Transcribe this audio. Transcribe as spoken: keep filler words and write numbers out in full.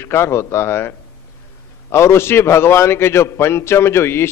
होता है। और उसी भगवान के जो पंचम जो।